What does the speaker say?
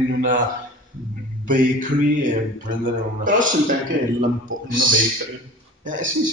In una bakery e prendere una. Però sente anche il lampone, una bakery. Sì.